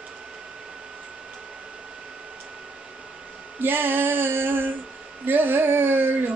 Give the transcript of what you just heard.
Yeah.